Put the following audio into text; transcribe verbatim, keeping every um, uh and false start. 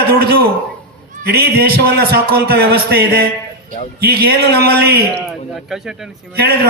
ದುಡಿದು ಇಡೀ ದೇಶವನ್ನ ಸಾಕುವಂತ ವ್ಯವಸ್ಥೆ ಇದೆ. ಈಗೇನು ನಮ್ಮಲ್ಲಿ ಹೇಳಿದ್ರು.